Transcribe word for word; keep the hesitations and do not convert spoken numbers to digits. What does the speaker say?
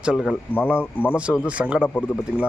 மன மனசு வந்து சங்கடப்படுது பார்த்தீங்களா?